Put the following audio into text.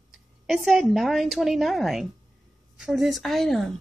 It said $9.29 for this item.